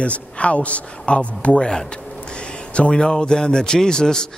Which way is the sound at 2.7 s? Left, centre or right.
Left.